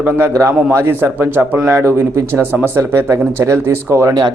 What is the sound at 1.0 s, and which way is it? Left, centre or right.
Speech, right.